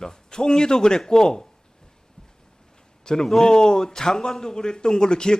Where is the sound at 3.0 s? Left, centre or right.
Centre.